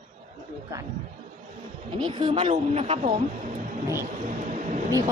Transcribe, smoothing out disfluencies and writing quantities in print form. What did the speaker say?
มาดูกัน อันนี้คือมะรุมนะครับผม นี่ มีคน